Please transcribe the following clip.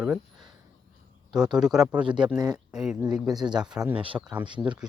পারবেন। তো তৈরি করার পর যদি আপনি এই লিখবেন যে জাফরান, মেশক, রামসিন্দুর।